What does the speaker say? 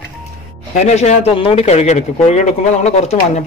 അതിനുശേഷം ഞാൻ ഒന്നുകൂടി കഴുകിയെടുക്കും. കഴുകിയെടുക്കുമ്പോൾ നമ്മൾ കുറച്ച് മഞ്ഞൾ